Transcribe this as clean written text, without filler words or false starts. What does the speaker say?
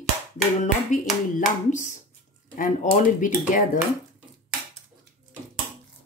There will not be any lumps and all will be together.